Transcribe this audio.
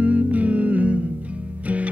(no speech)